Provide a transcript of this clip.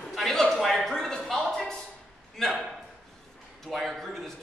I mean, look, do I agree with his politics? No. Do I agree with his